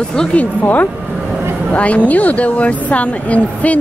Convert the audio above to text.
Was looking for. I knew there were some in.